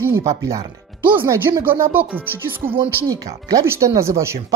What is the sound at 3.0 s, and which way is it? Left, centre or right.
Speech, right.